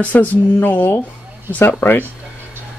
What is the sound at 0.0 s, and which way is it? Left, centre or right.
Speech, left.